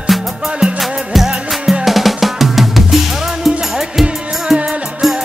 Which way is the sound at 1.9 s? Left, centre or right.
Centre.